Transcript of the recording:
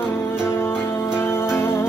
(no speech)